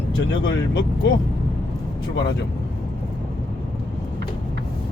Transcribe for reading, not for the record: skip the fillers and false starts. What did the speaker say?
저녁을 먹고 출발하죠.